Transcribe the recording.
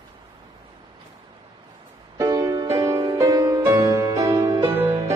(no speech)